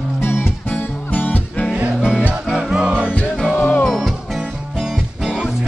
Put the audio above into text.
Еду я на родину.